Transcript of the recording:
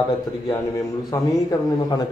පැත්තට කියන්නේ මේ මුළු සමීකරණෙම කන.